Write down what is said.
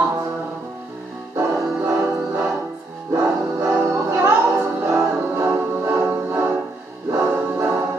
Op je hoofd.